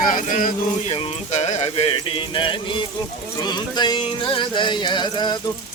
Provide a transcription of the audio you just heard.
ఎంత వెడిన నీకు సొంతైన దయరదు.